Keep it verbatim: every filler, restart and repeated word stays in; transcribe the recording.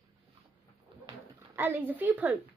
And leaves a few points.